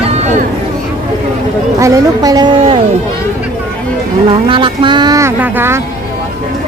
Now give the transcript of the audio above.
ไปเลยลูกไปเลย น้องๆน่ารักมากนะคะ